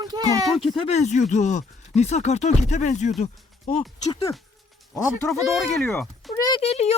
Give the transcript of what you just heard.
Karton kete benziyordu. Nisa, karton kete benziyordu. O çıktı. Aa, bu tarafa doğru geliyor. Buraya geliyor.